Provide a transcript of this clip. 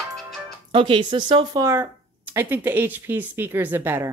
Okay, so far, I think the HP speakers are better.